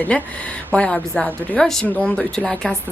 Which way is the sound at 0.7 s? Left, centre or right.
Centre.